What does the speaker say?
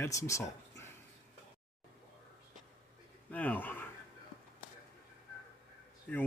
Add some salt. Now, you're going to